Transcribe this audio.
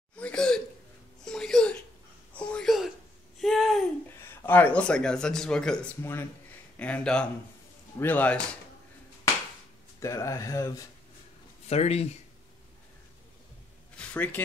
Oh my god. Oh my god. Oh my god. Yay! Alright, what's up, guys? I just woke up this morning and realized that I have 30 freaking